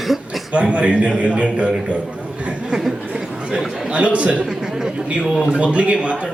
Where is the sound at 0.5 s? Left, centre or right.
Right.